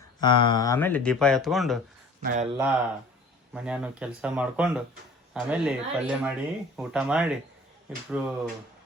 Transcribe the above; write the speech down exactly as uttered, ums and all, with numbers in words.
ಆಮೇಲೆ ದೀಪ ಎತ್ಕೊಂಡು ನಾ ಎಲ್ಲ ಮನ್ಯಾನು ಕೆಲಸ ಮಾಡ್ಕೊಂಡು, ಆಮೇಲೆ ಪಲ್ಯ ಮಾಡಿ, ಊಟ ಮಾಡಿ ಇಬ್ಬರು.